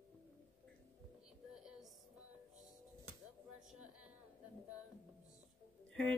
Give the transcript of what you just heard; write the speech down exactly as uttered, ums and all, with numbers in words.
Her